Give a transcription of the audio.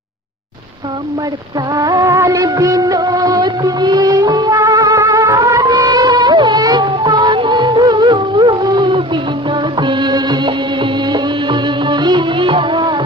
আমার প্রাণ বিনোদিয়া রে বন্ধু বিনোদিয়া।